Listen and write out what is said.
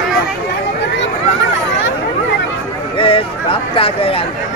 Wis, bablas ya.